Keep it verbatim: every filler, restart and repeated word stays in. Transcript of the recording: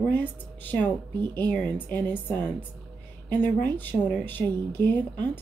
Breast shall be Aaron's and his sons', and the right shoulder shall ye give unto.